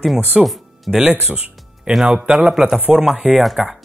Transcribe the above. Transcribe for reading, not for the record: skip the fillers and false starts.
Último SUV de Lexus en adoptar la plataforma GAK.